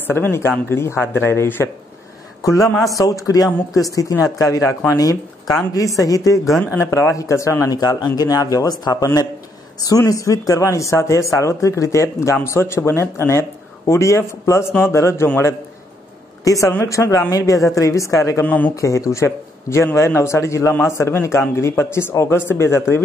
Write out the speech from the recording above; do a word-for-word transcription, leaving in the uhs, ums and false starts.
સર્વેની કામગીરી હાથ ધરાઈ રહી છે. ખુલ્લામાં શૌચક્રિયા મુક્ત સ્થિતિને અટકાવી રાખવાની કામગીરી સહિત ઘન અને પ્રવાહી કચરાના નિકાલ અંગેના વ્યવસ્થાપનને સુનિશ્ચિત કરવાની સાથે સાર્વત્રિક રીતે ગામ સ્વચ્છ બને અને ઓડીએફ પ્લસનો દરજ્જો મળે તે સર્વેક્ષણ ગ્રામીણ બે હજાર ત્રેવીસ કાર્યક્રમનો મુખ્ય હેતુ છે. જે અન્વયે નવસારી જિલ્લામાં સર્વેની કામગીરી પચીસ ઓગસ્ટ બે હજાર ત્રેવીસ.